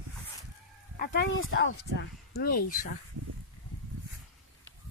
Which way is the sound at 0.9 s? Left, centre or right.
Left.